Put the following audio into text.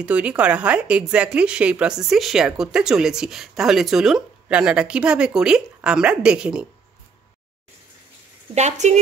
তৈরি করা হয় এক্স্যাক্টলি সেই প্রসেসই শেয়ার করতে চলেছি। তাহলে চলুন রান্নাটা কিভাবে করি আমরা দেখে নিই। ডাব চিংড়ি।